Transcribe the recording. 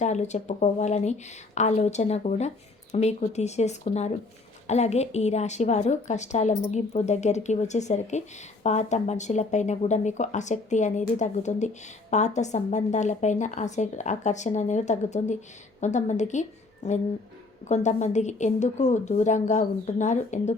చెప్పుకోవాలని ఆలోచన కూడా మీకు తీసేసుకున్నారు. అలాగే ఈ రాశివారు కష్టాల ముగింపు దగ్గరికి వచ్చేసరికి పాత మనుషులపైన కూడా మీకు ఆసక్తి అనేది తగ్గుతుంది. పాత సంబంధాలపైన ఆకర్షణ అనేది తగ్గుతుంది. కొంతమందికి ఎందుకు దూరంగా ఉంటున్నారు, ఎందుకు?